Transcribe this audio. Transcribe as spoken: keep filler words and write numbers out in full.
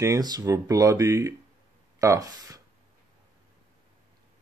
Games were bloody A F.